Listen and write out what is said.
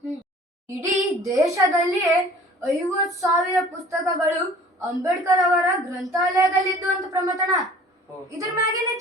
ಇಡೀ ದೇಶದಲ್ಲಿ 50,000 ಪುಸ್ತಕಗಳು ಅಂಬೇಡ್ಕರ್ ಅವರ ಗ್ರಂಥಾಲಯದಲ್ಲಿದ್ದು ಅಂತ ಪ್ರಮತಣ. ಇದ್ರ ಮ್ಯಾಗೇನೈತಿ?